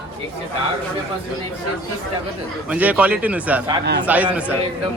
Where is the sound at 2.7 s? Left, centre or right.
Centre.